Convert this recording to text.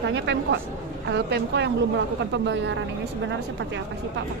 Tanya Pemko yang belum melakukan pembayaran ini sebenarnya seperti apa sih Pak?